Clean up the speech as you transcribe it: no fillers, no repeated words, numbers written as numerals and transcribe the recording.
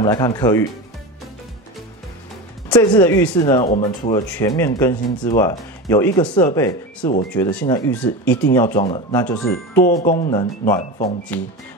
我们来看客浴。这次的浴室呢，我们除了全面更新之外，有一个设备是我觉得现在浴室一定要装的，那就是多功能暖风机。